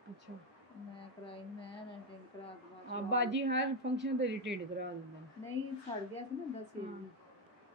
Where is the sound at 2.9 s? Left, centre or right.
Centre.